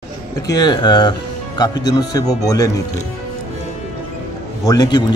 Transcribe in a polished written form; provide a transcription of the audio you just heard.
देखिए, काफ़ी दिनों से वो बोले नहीं थे, बोलने की गुंजाइश।